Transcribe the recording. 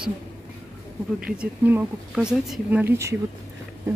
Выглядит, не могу показать. И в наличии вот.